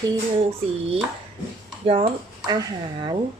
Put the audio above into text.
ทีหนึ่งสี ย้อมอาหาร